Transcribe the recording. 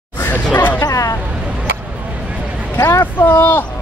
Extra large. Careful!